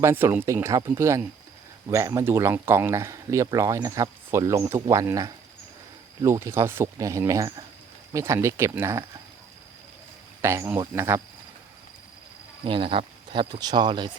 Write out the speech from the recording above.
บ้านสวนลุงติ่งครับเพื่อนๆ แวะมาดูลองกองนะ เรียบร้อยนะครับ ฝนลงทุกวันนะ ลูกที่เขาสุกเนี่ยเห็นไหมฮะ ไม่ทันได้เก็บนะฮะ แตกหมดนะครับ เนี่ยนะครับ แทบทุกช่อเลย